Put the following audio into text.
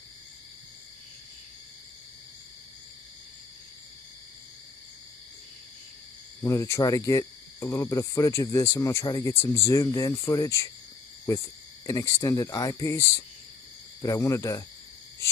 Wanted to try to get a little bit of footage of this. I'm going to try to get some zoomed in footage with an extended eyepiece, but I wanted to